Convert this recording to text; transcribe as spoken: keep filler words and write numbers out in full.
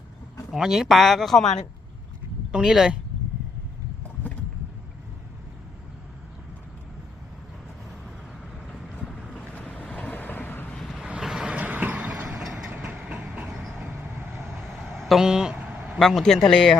อ๋ออย่างนี้ปลาก็เข้ามา ตรงนี้เลย ตรงบางขุนเทียนทะเล